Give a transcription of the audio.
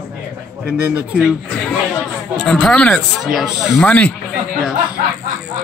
And then the two. And permanents. Yes. Money. Yes.